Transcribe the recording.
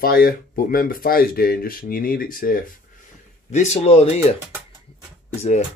Fire, but remember, fire's dangerous and you need it safe. This alone here is a